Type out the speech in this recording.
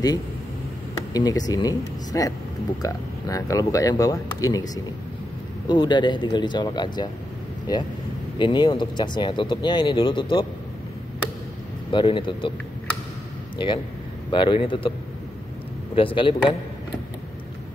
Jadi ini ke sini, seret, kebuka. Nah, kalau buka yang bawah, ini ke sini. Udah deh, tinggal dicolok aja ya. Ini untuk casnya, tutupnya ini dulu tutup, baru ini tutup, ya kan? Baru ini tutup. Mudah sekali bukan?